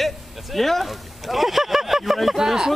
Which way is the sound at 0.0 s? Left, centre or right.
Centre.